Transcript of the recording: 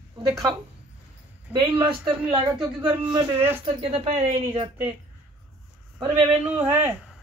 दिखाओ। बे इनमें अस्तर नहीं लगा, क्योंकि गर्मी में बेबे अस्तर के तो पहरे ही नहीं जाते। पर बेबे नू है।